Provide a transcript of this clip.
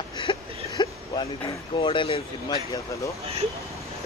వాడిని తీసుకోవడే లేదు సినిమాకి అసలు.